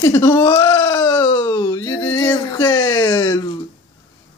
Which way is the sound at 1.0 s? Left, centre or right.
Centre.